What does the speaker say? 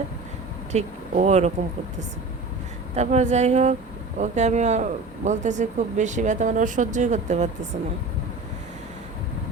ঠিক ও ওরকম করতেছে। তারপরে যাই হোক, ওকে আমি বলতেছি খুব বেশি ব্যথা, মানে ও সহ্যই করতে পারতেছে না।